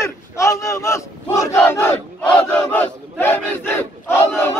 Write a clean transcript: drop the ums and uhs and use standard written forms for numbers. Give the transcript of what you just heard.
Alnımız Furkan'dır, adımız temizdir, alnımız.